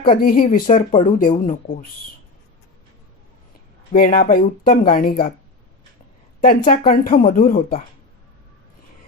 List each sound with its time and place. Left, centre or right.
0.2 s speech: left
3.9 s speech: left
6.4 s speech: left